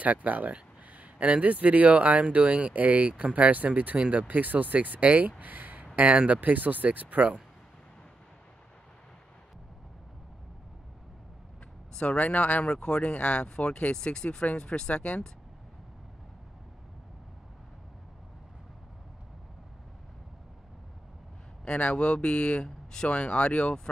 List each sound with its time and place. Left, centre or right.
0.0 s speech: right
3.1 s speech: right
3.3 s speech: right
5.4 s a sound: right
5.9 s speech: right
12.2 s speech: left
12.6 s speech: centre
13.0 s speech: left
13.9 s speech: centre
21.6 s speech: left